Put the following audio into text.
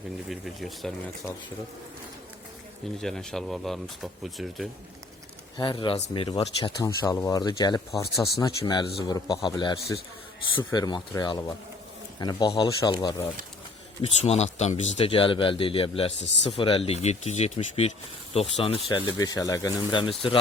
İndi bir-bir göstərməyə çalışırıq. Yeni gələn şalvarlarımız bax bu cürdür. Hər razmeri var, kətan şalvardır. Gəlib parçasına kimi əlinizi vurub baxa bilərsiniz. Super materialı var. Yəni bahalı şalvarlardır. 3 manatdan bizdə gəlib əldə eləyə bilərsiniz. 050 771 93 55 əlaqə nömrəmizdir.